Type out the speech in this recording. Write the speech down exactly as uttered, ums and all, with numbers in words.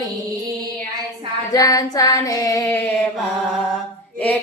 साजांचा name. एक.